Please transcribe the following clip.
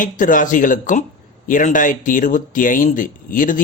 அனைத்து ராசிகளுக்கும் 2025 இறுதி.